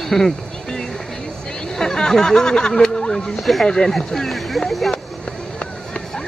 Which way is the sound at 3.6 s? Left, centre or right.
Centre.